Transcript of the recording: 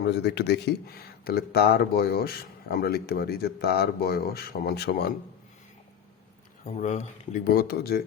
আমরা যদি একটু দেখি, তাহলে তার বয়স আমরা লিখতে পারি যে তার বয়স সমান সমান আমরা লিখব কত, যে।